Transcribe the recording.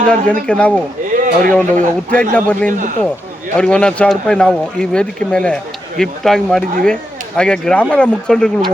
ಜನಕ್ಕೆ ನಾವು ಅವರಿಗೆ ಒಂದು ಉತ್ತೇಜನ ಬರಲಿ ಅಂದ್ಬಿಟ್ಟು ಅವ್ರಿಗೆ ಒಂದೊಂದು ಸಾವಿರ ರೂಪಾಯಿ ನಾವು ಈ ವೇದಿಕೆ ಮೇಲೆ ಗಿಫ್ಟಾಗಿ ಮಾಡಿದ್ದೀವಿ. ಹಾಗೆ ಗ್ರಾಮದ ಮುಖಂಡರುಗಳು.